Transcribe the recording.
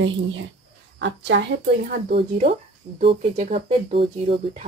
नहीं है। आप चाहे तो यहाँ 2 0 2 के जगह पे 2 0 बिठा।